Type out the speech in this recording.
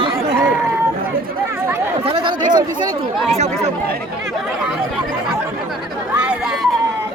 যারা যারা দেখছেন পিছনে একটু।